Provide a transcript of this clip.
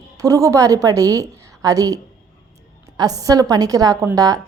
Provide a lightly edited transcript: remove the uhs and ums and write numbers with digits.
పురుగు బారి పడి అది అస్సలు పనికి రాకుండా.